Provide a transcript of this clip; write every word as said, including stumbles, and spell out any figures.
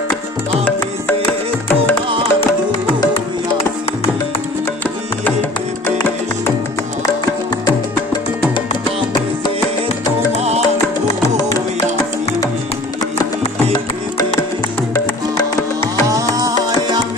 আমি যে তোমার হইয়াছি এই ভেবে সুখ পাই। আমি যে তোমার হইয়াছি এই ভেবে সুখ পাই। আমি।